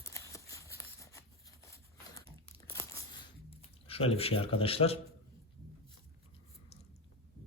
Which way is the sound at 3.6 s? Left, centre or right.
Centre.